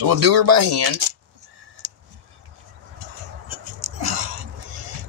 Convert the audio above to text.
So we'll do her by hand.